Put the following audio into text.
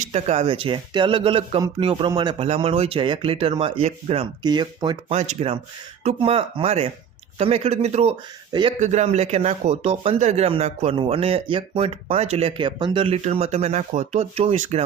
ટકા આવે છે. તે અલગ અલગ કંપનીઓ પ્રમાણે ભલામણ હોય છે, 1 લીટરમાં 1 ગ્રામ કે 1.5 ગ્રામ. ટૂંકમાં મારે તમે ખેડૂત મિત્રો 1 ગ્રામ લેખે નાખો તો 15 ગ્રામ નાખવાનું અને 1.5 લેખે 15 લીટરમાં તમે નાખો તો 24 ગ્રામ.